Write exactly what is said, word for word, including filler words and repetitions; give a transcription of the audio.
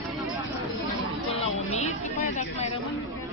Până la o mie, după aia dacă mai rămân.